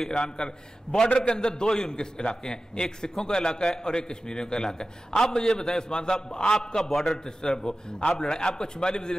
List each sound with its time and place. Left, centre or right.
0.1 s a man's voice: left
6.8 s a man's voice: centre
7.2 s a man's voice: left